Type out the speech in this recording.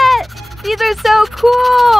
These are so cool.